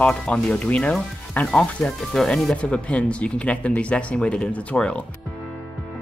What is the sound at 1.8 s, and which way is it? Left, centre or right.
Speech, centre.